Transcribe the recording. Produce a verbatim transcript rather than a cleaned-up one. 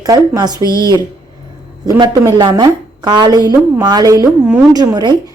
மஸ்வீர். இது மட்டும் இல்லாமல் காலையிலும் மாலையிலும் மூன்று முறை.